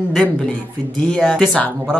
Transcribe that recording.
ديمبلي في الدقيقة 9. المباراة.